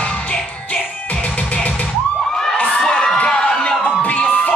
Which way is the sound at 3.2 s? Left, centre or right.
Centre.